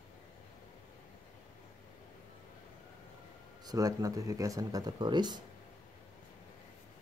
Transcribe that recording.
Select notification categories.